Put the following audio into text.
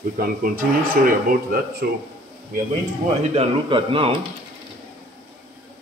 We can continue. Sorry about that. So we are going to go ahead and look at now.